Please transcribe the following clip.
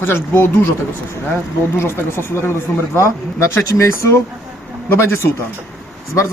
Chociaż było dużo tego sosu, nie? Było dużo z tego sosu, dlatego to jest numer 2. Na trzecim miejscu, no będzie Sułtan. Z bardzo